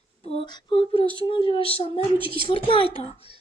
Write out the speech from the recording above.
Bo po prostu nagrywasz same ludziki z Fortnite'a.